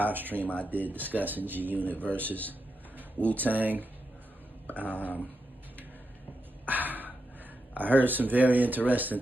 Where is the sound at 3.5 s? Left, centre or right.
Right.